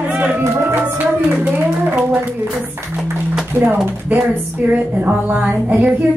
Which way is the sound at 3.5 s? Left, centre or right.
Right.